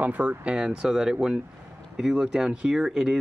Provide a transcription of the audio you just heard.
Comfort, and so that it wouldn't, if you look down here, it is.